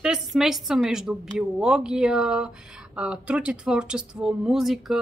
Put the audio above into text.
Те са смесица между биология, труд и творчество, музика.